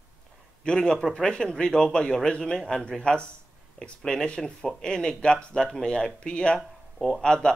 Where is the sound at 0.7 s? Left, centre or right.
Centre.